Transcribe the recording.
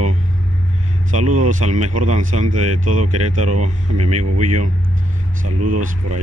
Saludos al mejor danzante de todo Querétaro, a mi amigo Huillo. Saludos por allá.